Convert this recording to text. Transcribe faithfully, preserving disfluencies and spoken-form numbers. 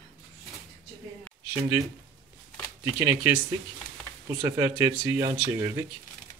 Şimdi dikine kestik. Bu sefer tepsiyi yan çevirdik.